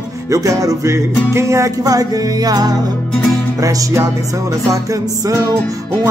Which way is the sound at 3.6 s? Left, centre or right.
Right.